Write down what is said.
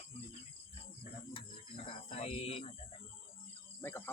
แล้วก็ใส่ใบกะเพรา